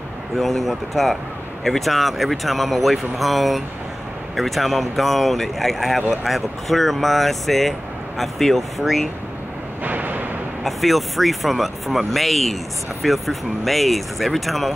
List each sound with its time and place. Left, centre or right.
0.4 s speech: centre
9.8 s a sound: right
10.6 s speech: centre